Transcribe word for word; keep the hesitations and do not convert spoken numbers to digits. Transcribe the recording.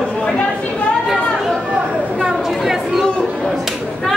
Další. Kauči, to jasný.